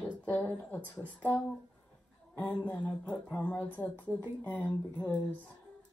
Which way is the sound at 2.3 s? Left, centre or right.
Centre.